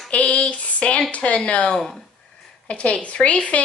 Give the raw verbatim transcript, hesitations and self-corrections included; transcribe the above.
A Santa gnome. I take three fingers.